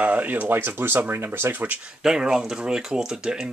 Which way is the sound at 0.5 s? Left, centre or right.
Right.